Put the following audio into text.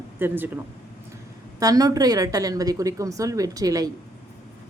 தெரிஞ்சுக்கணும். தன்னொற்று இரட்டல் என்பதை குறிக்கும் சொல் வெற்றிலை.